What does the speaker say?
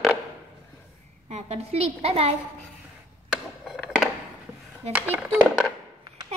I gotta sleep. Bye bye. Gotta sleep too.